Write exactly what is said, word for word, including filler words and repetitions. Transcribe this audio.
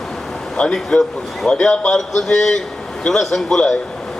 आणि क- वाडिया पार्कचं जे क्रीडा संकुल आहे.